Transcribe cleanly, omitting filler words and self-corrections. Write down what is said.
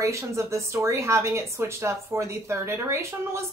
Of the story, having it switched up for the third iteration was